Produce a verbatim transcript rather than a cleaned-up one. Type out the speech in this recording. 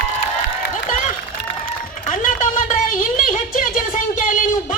ಗೊತ್ತಾ? ಅಣ್ಣ ತಮ್ಮಂದ್ರೆ, ಇನ್ನೂ ಹೆಚ್ಚಿನ ಜನಸಂಖ್ಯೆಯಲ್ಲಿ ನೀವು.